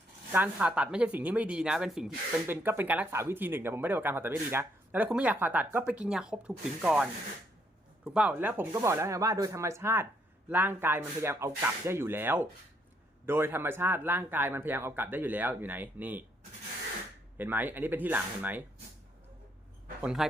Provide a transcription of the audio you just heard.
การผ่าตัดไม่ใช่สิ่งที่ไม่ดีนะ เป็นสิ่งที่ก็เป็นการรักษาวิธีหนึ่งนะผมไม่ได้ว่าการผ่าตัดไม่ดีนะแต่ถ้าคุณไม่อยากผ่าตัดก็ไปกินยาครบถูกศีลก่อน ถูกเปล่าแล้วผมก็บอกแล้วไงว่าโดยธรรมชาติร่างกายมันพยายามเอากลับได้อยู่แล้ว โดยธรรมชาติร่างกายมันพยายามเอากลับได้อยู่แล้วอยู่ไหน นี่ เห็นไหมอันนี้เป็นที่หลังเห็นไหมคนไข้